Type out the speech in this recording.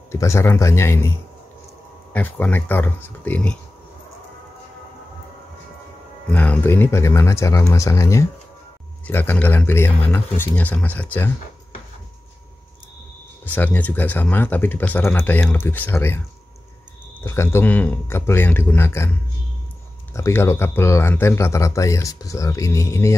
Di pasaran banyak ini F konektor seperti ini. Nah, untuk ini bagaimana cara pemasangannya? Silakan kalian pilih yang mana, fungsinya sama saja. Besarnya juga sama, tapi di pasaran ada yang lebih besar ya. Tergantung kabel yang digunakan. Tapi kalau kabel anten rata-rata ya sebesar ini. Ini.